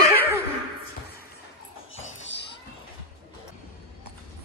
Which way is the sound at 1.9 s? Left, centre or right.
Left.